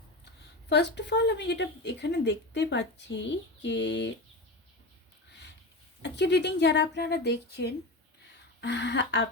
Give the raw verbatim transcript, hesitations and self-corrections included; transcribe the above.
First of all আমি যেটা এখানে দেখতে পাচ্ছি যে আজকে রিডিং যারা আপনারা দেখছেন।